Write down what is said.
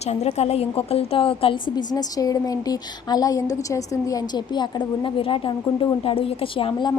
చంద్రకళ ఇంకొకరితో కలిసి బిజినెస్ చేయడం ఏంటి, అలా ఎందుకు చేస్తుంది అని చెప్పి అక్కడ ఉన్న విరాట్ అనుకుంటూ ఉంటాడు. ఇక శ్యామల.